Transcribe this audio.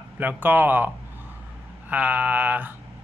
แล้วก็